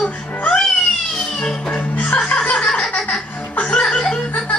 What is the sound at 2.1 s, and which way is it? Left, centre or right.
Music, left.